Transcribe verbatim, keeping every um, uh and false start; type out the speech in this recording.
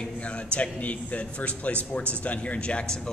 Uh, technique that First Play Sports has done here in Jacksonville.